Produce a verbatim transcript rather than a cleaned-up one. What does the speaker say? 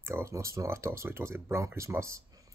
There was no snow at all, so it was a brown Christmas.